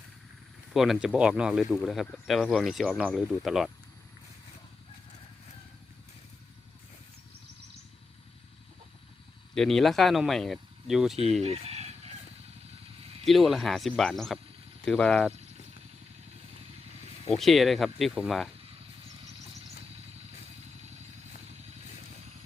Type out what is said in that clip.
พวกนั้นจะบ่ออกนอกฤดูนะครับ แต่ว่าพวกนี้สิออกนอกฤดูตลอด เดี๋ยวนี้ราคาหน่อไม้อยู่ที่ กิโลละ50 บาทเนาะครับ ถือว่า โอเคเลยครับที่ผมว่า